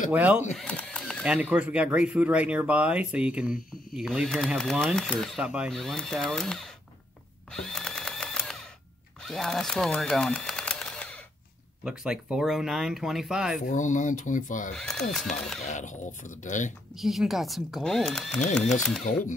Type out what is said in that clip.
Well, and of course we got great food right nearby, so you can leave here and have lunch or stop by in your lunch hour. Yeah, that's where we're going. Looks like 409.25. 409.25. That's not a bad haul for the day. You even got some gold. Yeah, you got some gold.